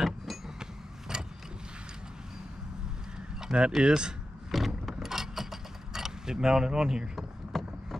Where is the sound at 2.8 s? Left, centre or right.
Centre.